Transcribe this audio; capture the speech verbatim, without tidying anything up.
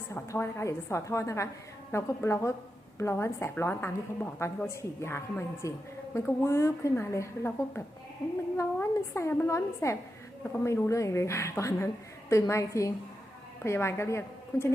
สอดท่อนะคะเดี๋ยวจะสอดท่อนะคะ เราก็เราก็ร้อนแสบร้อนตามที่เขาบอกตอนที่เขาฉีดยาเข้ามาจริงๆ มันก็วืบขึ้นมาเลยแล้วเราก็แบบมันร้อนมันแสบมันร้อนมันแสบแล้วก็ไม่รู้เรื่องอีกเลยค่ะ ตอนนั้นตื่นมาอีกที พยาบาลก็เรียกคุณช